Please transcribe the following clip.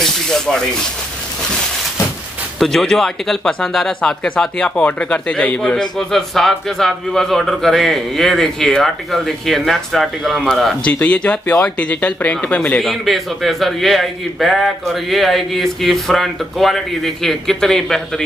इसी के अकॉर्डिंग। तो जो जो आर्टिकल पसंद आ रहा है साथ के साथ ही आप ऑर्डर करते जाइए। बिल्कुल बिल्कुल सर, साथ के साथ भी बस ऑर्डर करें। ये देखिए आर्टिकल देखिए, नेक्स्ट आर्टिकल हमारा। जी, तो ये जो है pure digital print पे मिलेगा। मसलिन बेस होते हैं सर। ये आएगी बैक और ये आएगी इसकी फ्रंट। क्वालिटी देखिए कितनी बेहतरीन।